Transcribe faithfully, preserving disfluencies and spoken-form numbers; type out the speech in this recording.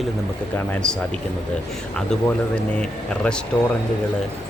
നമുക്ക് കാണാൻ സാധിക്കുന്നത്. അതുപോലെ തന്നെ റെസ്റ്റോറൻറ്റുകൾ.